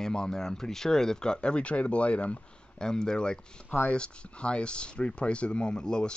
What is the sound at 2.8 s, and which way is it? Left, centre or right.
Speech, centre.